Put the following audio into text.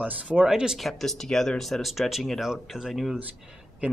Plus 4. I just kept this together instead of stretching it out because I knew it was going